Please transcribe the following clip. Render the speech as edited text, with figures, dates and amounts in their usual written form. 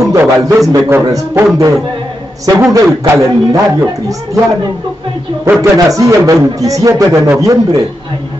Valdés me corresponde según el calendario cristiano, porque nací el 27 de noviembre.